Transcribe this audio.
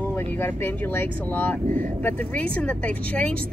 And you got to bend your legs a lot. But the reason that they've changed